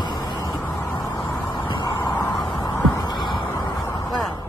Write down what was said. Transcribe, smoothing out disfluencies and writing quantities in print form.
Well,